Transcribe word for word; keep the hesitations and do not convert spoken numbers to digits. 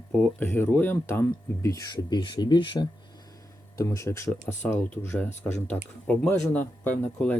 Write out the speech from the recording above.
По героям там більше, більше і більше. Тому що якщо Assault вже, скажімо так, обмежена певна колекція.